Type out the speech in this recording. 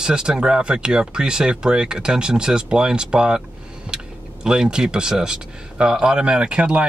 Assistant graphic, you have pre-safe brake, attention assist, blind spot, lane keep assist, automatic headlight.